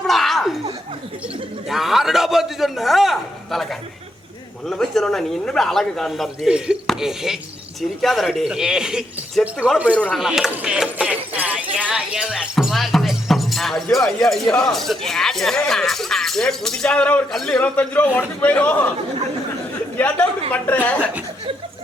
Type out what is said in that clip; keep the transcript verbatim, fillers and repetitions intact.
யாருடா பார்த்து சொன்ன? தலைக்காரன் உன்னை போய் சொல்லணும்னா நீ இன்னுமே அழகு காண்டாம். சிரிக்காதடா டே, செத்து கூட போயிருவாங்களா? ஐயோ ஐயோ ஐயோ, ஏ குதிக்காதடா, ஒரு கல்லு இருபத்தஞ்சு ரூபா உடஞ்சு போயிரும். ஏன்டா இப்படி பண்ற?